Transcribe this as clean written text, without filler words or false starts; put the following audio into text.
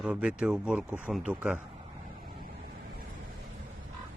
Робити уборку фундука.